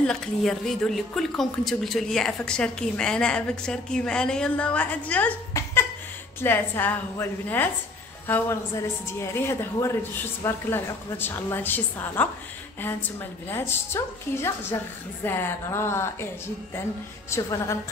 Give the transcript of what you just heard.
علق ليا ال rideau اللي كلكم كنتو قلتوا لي عافاك شاركيه معنا، عافاك شاركيه معنا. يلا واحد جوج ثلاثة. ها هو البنات، ها هو الغزالات ديالي، هذا هو ال rideau. شو تبارك الله العقبة ان شاء الله لشي صاله. ها أنتم البنات شفتوا كي جا غزال رائع جدا. شوفوا أنا.